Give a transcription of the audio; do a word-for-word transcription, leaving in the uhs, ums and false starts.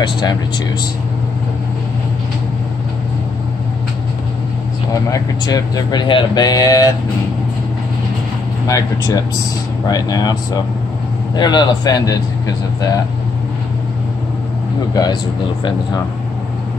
Much time to choose. So I microchipped, everybody had a bath and microchips right now, so they're a little offended because of that. You guys are a little offended, huh?